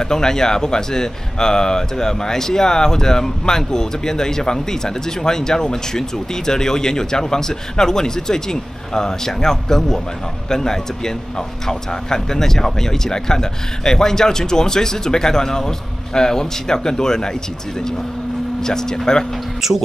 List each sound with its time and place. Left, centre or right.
0.0 s speech: left
18.6 s speech: centre
19.6 s speech: centre